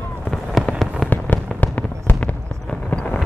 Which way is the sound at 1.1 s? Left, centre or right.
Left.